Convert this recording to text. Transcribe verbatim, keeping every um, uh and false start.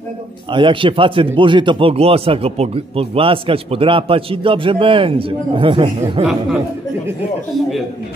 A jak się facet burzy, to po głosach go pogłaskać, podrapać i dobrze będzie. Świetnie.